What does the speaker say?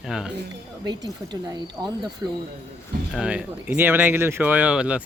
Waiting for Tonight, On the Floor. ഇനി എവിടെയെങ്കിലും ഷോയോ വല്ല?